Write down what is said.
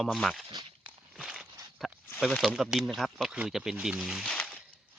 มาหมัก ไปผสมกับดินนะครับ ก็คือจะเป็นดิน